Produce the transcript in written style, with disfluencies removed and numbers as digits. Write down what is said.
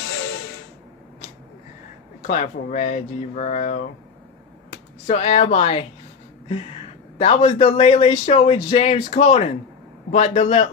Clap for Reggie, bro. So, everybody, that was the Late Late Show with James Corden. But the